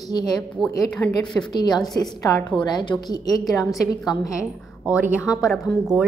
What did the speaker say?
है वो 850 रियाल से स्टार्ट हो रहा है, जो कि 1 ग्राम से भी कम है। और यहाँ पर अब हम गोल्ड।